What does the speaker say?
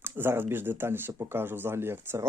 Зараз більш детальніше покажу взагалі, як це.